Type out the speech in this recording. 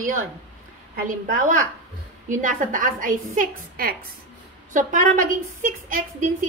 Yun. Halimbawa, yung nasa taas ay 6x. So, para maging 6x din si